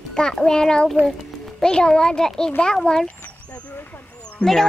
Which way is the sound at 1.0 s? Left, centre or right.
Centre.